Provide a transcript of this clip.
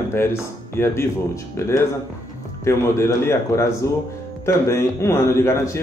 Amperes e é bivolt, beleza? Tem o modelo ali, a cor azul, também um ano de garantia.